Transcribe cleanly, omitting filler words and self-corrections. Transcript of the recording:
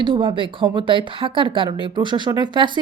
অবৈধভাবে ক্ষমতায় থাকার কারণে প্রশাসনে।